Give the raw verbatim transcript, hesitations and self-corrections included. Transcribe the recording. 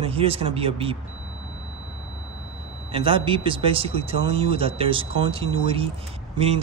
Hear is gonna be a beep. And that beep is basically telling you that there's continuity, meaning